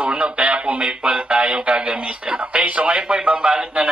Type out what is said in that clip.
Sunog, kaya po may foil tayo gagamitin. Okay, so ngayon po ibabalot na.